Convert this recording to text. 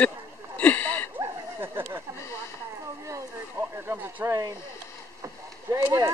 Oh, here comes a train. Jaden!